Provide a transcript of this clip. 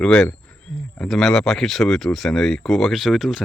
রুবেল, আপনি তো মেলা পাখির ছবি তুলছেন, ওই কু পাখির ছবি তুলছেন?